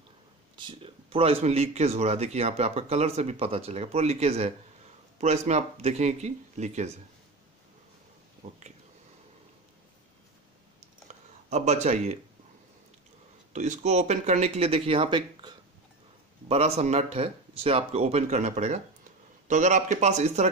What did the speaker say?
पूरा इसमें लीकेज हो रहा है। देखिए यहाँ पे आपका कलर से भी पता चलेगा, पूरा लीकेज है, पूरा इसमें आप देखेंगे कि लीकेज है। ओके, अब बचा ये। तो इसको ओपन करने के लिए देखिए यहाँ पे एक बड़ा सा नट है, इसे आपको ओपन करना पड़ेगा। तो अगर आपके पास इस तरह